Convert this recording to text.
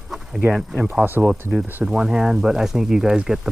Again, impossible to do this with one hand, but I think you guys get the